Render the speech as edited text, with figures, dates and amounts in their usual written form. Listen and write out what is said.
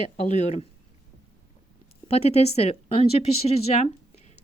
Alıyorum. Patatesleri önce pişireceğim.